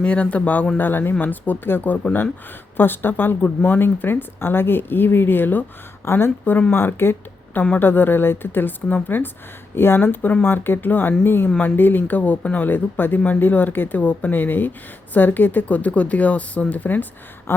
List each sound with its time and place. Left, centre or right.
0.0 s speech: centre
11.4 s speech: centre
11.8 s speech: left